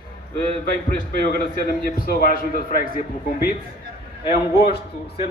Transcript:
Venho por este meio agradecer na minha pessoa à Junta de Freguesia pelo convite. É um gosto ser